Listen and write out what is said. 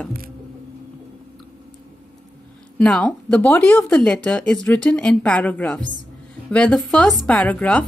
Now, the body of the letter is written in paragraphs, where the first paragraph